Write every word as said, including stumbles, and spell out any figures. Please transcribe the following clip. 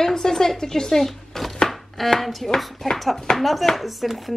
Is it? Did you see? And he also picked up another Zinfandel.